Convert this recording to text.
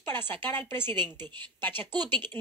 Para sacar al presidente. Pachakutik.